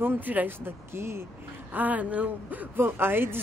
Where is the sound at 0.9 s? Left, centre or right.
Right.